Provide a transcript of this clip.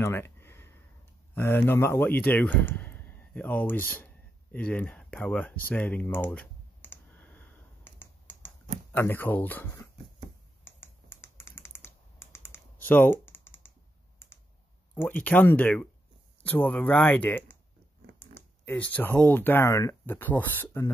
On it. No matter what you do, it always is in power saving mode. And they're cold. So what you can do to override it is to hold down the plus and the